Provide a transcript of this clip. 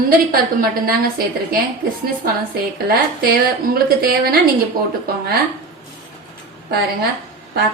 முந்திரி பருப்பு மட்டும்தாங்க சேர்த்துருக்கேன், கிஸ்மிஸ் பழம் சேர்க்கல. உங்களுக்கு தேவைன்னா நீங்க போட்டுக்கோங்க. பாருங்க,